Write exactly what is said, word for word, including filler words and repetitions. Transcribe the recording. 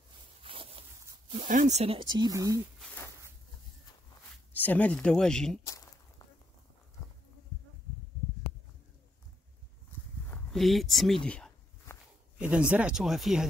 الآن سنأتي بسماد الدواجن لتسميدها. إذا زرعتها في هذا.